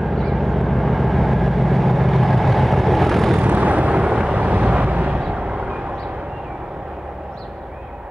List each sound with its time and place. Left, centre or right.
0.0 s vehicle: centre
3.3 s vehicle: right
3.9 s vehicle: right